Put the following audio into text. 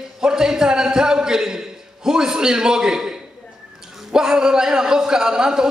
Horta intaanan taa u gelin, who is Ciilmooge? Waxaa la rabaa inaan qofka aad maanta.